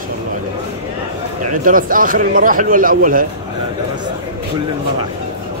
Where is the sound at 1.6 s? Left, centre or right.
Right.